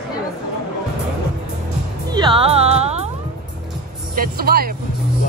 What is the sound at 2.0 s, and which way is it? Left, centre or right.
Speech, centre.